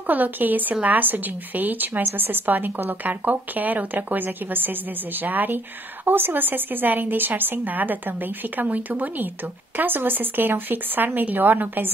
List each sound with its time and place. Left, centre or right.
0.0 s a woman's voice: right